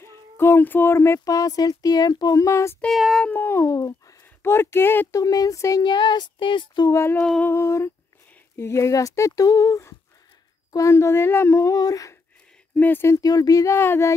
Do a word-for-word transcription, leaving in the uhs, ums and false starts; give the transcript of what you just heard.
Conforme pasa el tiempo más te amo, porque tú me enseñaste tu valor. Y llegaste tú cuando del amor me sentí olvidada.